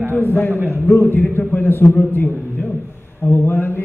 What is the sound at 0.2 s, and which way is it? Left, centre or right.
A man's voice, left.